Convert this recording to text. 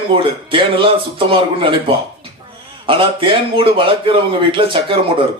கூடு தேன் எல்லாம் சுத்தமா இருக்கும்னு நினைப்போம். ஆனா தேன் கூடு வளர்க்கிறவங்க வீட்டுல சக்கரை மூட்டை இருக்கும்.